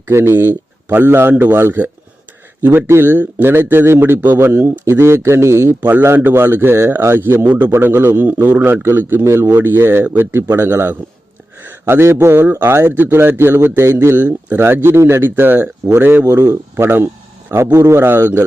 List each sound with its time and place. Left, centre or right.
0.0 s a man's voice: right
11.6 s a sound: right
12.2 s speech: right
16.2 s a man's voice: right